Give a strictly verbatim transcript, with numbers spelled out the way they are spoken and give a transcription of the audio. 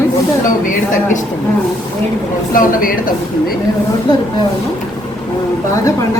ఒంట్లో వేడి తగ్గిస్తుంది. ఆ, వేడి. ఒంట్లో ఉన్న వేడి తగ్గుతుంది. మేము రోట్లో రుబ్బేవాళ్ళం. ఆ, బాగా పండ.